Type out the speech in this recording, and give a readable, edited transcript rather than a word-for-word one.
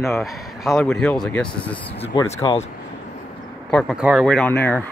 Hollywood Hills, I guess is what it's called. Park my car way down there.